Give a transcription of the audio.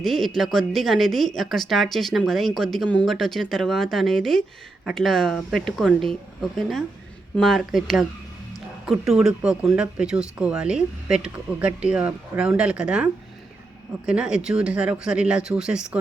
ఇట్లా కొద్దిగా అనేది అక్కడ స్టార్ట్ చేసినాం కదా, ఇంకొద్దిగా ముంగట వచ్చిన తర్వాత అనేది అట్లా పెట్టుకోండి. ఓకేనా? మార్క్ ఇట్లా కుట్టు ఊడిపోకుండా చూసుకోవాలి. గట్టిగా ఉండాలి కదా. ఓకేనా? ఇది చూసారా ఒకసారి ఇలా చూసేసుకోండి.